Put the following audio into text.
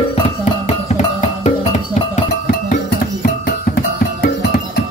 Salam persaudaraan kami ucapkan. Bapak Kapandi bersama.